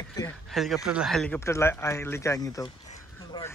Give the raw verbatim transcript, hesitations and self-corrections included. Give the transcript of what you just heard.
Helicopter helicopter लेके आएंगे तो।